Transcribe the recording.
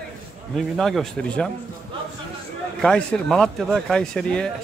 Bir bina göstereceğim. Kayseri, Malatya'da Kayseri'ye.